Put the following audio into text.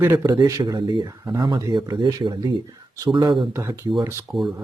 ಬೇರೆ ಪ್ರದೇಶಗಳಲ್ಲಿ, ಅನಾಮಧೇಯ ಪ್ರದೇಶಗಳಲ್ಲಿ ಸುಳ್ಳಾದಂತಹ QR.